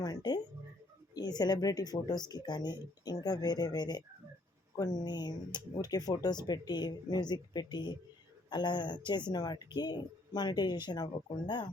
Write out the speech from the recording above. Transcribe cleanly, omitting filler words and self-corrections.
అంటే ఈ సెలబ్రిటీ ఫొటోస్కి కానీ ఇంకా వేరే వేరే కొన్ని ఊరికే ఫొటోస్ పెట్టి మ్యూజిక్ పెట్టి అలా చేసిన వాటికి మానిటైజేషన్ అవ్వకుండా.